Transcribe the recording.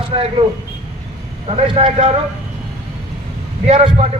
నాయకులు రమేష్ నాయక్ గారు, BRS party.